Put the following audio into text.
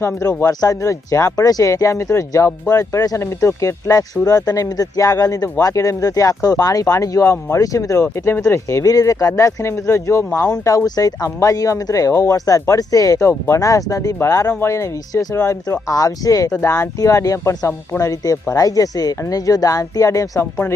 મિત્રો વરસાદ મિત્રો જ્યાં પડે છે ત્યાં મિત્રો જબરજસ્ત પડે છે. અને મિત્રો કેટલાક સુરત અને મિત્રો ત્યાં આગળની તો વાત કરીએ મિત્રો, ત્યાં આખું પાણી પાણી જોવા મળ્યું છે મિત્રો. એટલે મિત્રો હેવી રીતે કદાચ મિત્રો જો માઉન્ટ આબુ સહિત અંબાજીમાં મિત્રો એવો વરસાદ પડશે તો બનાસ નદી બળારમવાળી અને વિશ્વેશ્વરવાળી મિત્રો આવશે તો દાંતીવાડા ડેમ પણ સંપૂર્ણ રીતે ભરાઈ જશે. અને જો દાંતીવાડા ડેમ સંપૂર્ણ